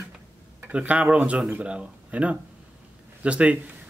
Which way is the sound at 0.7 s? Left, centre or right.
Centre.